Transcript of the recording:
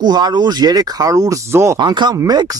200, 300 զոհ, անգամ մեկ։